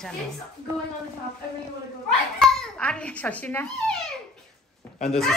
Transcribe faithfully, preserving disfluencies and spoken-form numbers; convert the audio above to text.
It's going on the top. I really want to go. 阿里，小心呢。 And there's a